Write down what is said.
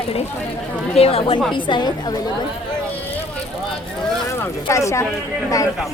इकडे हे one piece आहेत अवेलेबल. अशा बॅग.